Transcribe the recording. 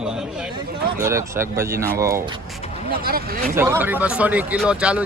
દરેક શાકભાજીના ભાવ. શું છે કાકા? 200 ની કિલો ચાલુ.